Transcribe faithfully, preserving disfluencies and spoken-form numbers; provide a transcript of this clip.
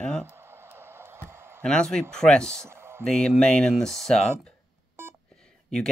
Up. And as we press the main and the sub, you get